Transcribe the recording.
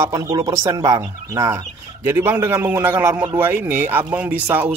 80% Bang. Nah, jadi Bang, dengan menggunakan Larmot 2 ini, Abang bisa